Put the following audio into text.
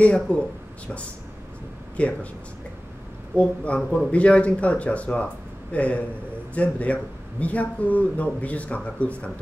契約をします。契約をします。この Visualizing Cultures は、全部で約200の美術館、博物館。